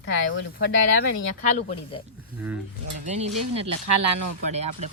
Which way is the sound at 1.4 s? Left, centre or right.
Centre.